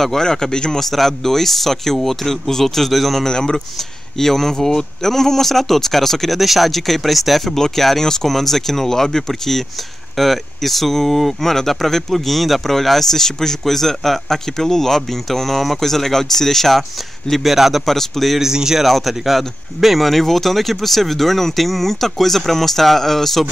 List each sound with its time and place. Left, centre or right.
0.0 s speech: centre
0.7 s speech: centre
3.3 s speech: centre
17.4 s speech: centre
17.8 s speech: centre
18.4 s speech: centre
18.9 s speech: centre